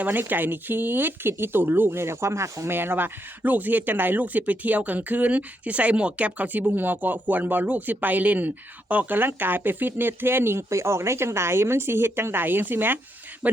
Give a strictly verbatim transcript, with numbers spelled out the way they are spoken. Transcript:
ว่าในใจนี่คิดคิดอีตุนลูกนี่แหละความฮักของแม่เนาะว่าลูกสิเฮ็ดจังไดลูกสิไปเที่ยวกลางคืนสิใส่หมวกแก๊ปเขาสิบ่หัวก็ควรบ่ลูกสิไปเล่น ออกกำลังกายไป fitness training ไปออกได้จังใดมันสิเฮ็ดจังใดจังซี่แหม